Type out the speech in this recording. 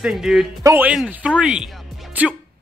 Thing, dude. Go in 3, 2.